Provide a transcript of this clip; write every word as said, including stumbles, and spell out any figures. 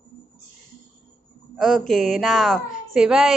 Okay, now say bye.